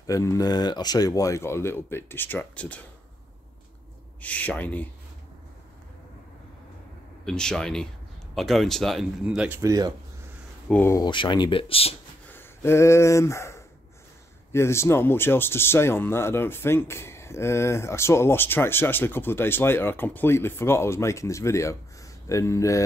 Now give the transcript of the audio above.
And I'll show you why I got a little bit distracted. Shiny. And shiny. I'll go into that in the next video. Oh, shiny bits. Yeah, there's not much else to say on that, I don't think. I sort of lost track. So actually, a couple of days later, I completely forgot I was making this video. And